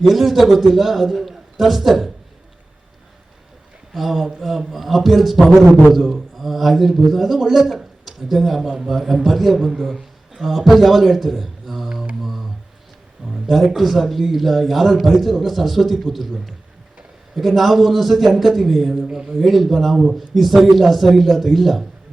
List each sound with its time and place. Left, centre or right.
0.0 s a man's voice: centre
3.9 s a man's voice: centre
12.2 s a sound: centre
13.2 s a sound: right
13.7 s a man's voice: centre
17.3 s a man's voice: centre